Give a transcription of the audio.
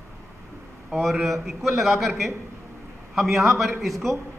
और इक्वल लगा करके हम यहाँ पर इसको।